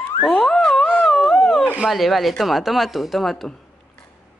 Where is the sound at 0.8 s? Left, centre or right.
Left.